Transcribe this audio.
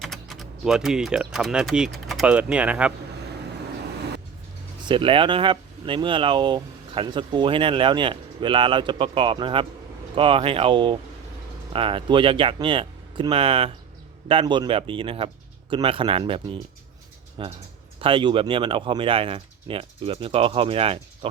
ตัวที่จะทำหน้าที่เปิดเนี่ยนะครับ เสร็จแล้วนะครับ ในเมื่อเราขันสกรูให้แน่นแล้วเนี่ย เวลาเราจะประกอบนะครับ ก็ให้เอา ตัวหยักๆเนี่ยขึ้นมา ด้านบนแบบนี้นะครับ ขึ้นมาขนานแบบนี้ ถ้าอยู่แบบนี้มันเอาเข้าไม่ได้นะเนี่ยอยู่แบบนี้ก็เอาเข้าไม่ได้ต้อง